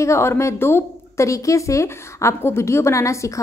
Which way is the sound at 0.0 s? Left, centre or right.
Left.